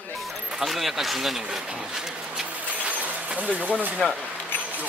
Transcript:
방금 약간 중간 정도였던 거죠. 근데 요거는 그냥.